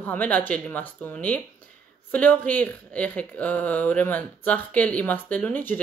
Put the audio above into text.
Համ էլ աճել իմաստը ունի։ Fleurir, երեխեք, ուրեմն ծաղկել իմաստ էլ ունի,